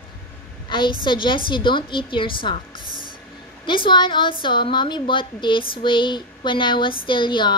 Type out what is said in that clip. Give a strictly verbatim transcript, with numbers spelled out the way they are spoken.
I suggest you don't eat your socks. This one also, Mommy bought this way when I was still young.